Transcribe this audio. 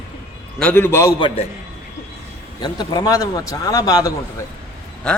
నదులు బాగుపడ్డాయి. ఎంత ప్రమాదం, చాలా బాధగా ఉంటుంది.